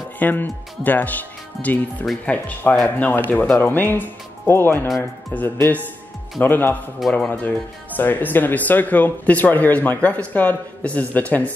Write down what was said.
M-D3H. I have no idea what that all means. All I know is that this, not enough for what I want to do. So it's going to be so cool. This right here is my graphics card. This is the 10.